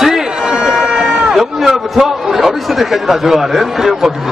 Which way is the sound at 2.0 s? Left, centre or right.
Centre.